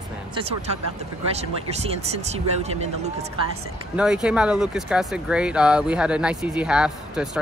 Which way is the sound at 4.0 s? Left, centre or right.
Centre.